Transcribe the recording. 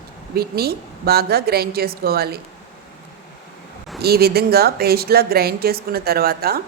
వీటిని బాగా గ్రైండ్ చేసుకోవాలి. ఈ విధంగా పేస్ట్లా గ్రైండ్ చేసుకున్న తర్వాత.